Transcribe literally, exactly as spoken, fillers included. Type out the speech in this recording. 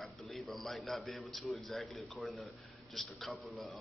I believe I might not be able to exactly according to just a couple of.